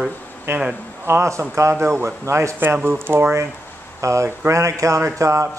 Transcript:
In an awesome condo with nice bamboo flooring, granite countertops.